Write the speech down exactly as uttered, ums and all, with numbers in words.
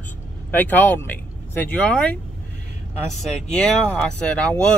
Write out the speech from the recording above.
They called me. Said, you all right? I said, yeah. I said, I was.